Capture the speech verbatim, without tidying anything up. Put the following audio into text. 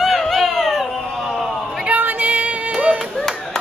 We're going in!